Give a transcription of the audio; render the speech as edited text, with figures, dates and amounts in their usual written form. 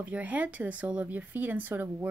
Of your head to the sole of your feet and sort of work.